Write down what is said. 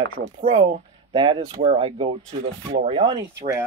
Natural Pro, that is where I go to the Floriani thread.